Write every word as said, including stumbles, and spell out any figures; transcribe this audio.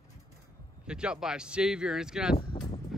Kicked up by Xavier, and it's gonna.